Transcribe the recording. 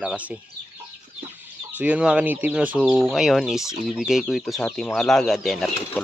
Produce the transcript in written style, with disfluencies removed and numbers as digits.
Kasi. So yun mga kanitive, no? So ngayon is ibibigay ko ito sa ating mga alaga, then update ko.